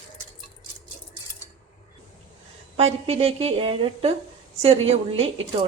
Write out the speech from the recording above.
പരിപ്പിലേക്ക് 7-8 ചെറിയ ഉള്ളി ഇട്ട്.